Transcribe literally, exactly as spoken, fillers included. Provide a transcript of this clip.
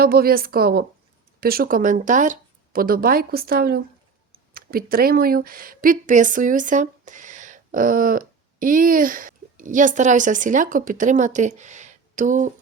Обов'язково пишу коментар, вподобайку ставлю, підтримую, підписуюся. Е, і я стараюся всіляко підтримати ту.